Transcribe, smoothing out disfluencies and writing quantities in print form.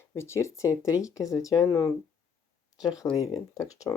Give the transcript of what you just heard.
Вечірці трійки, звичайно, жахливі. Так що.